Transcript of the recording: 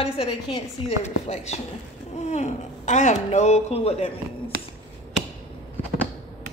Somebody said they can't see their reflection. I have no clue what that means.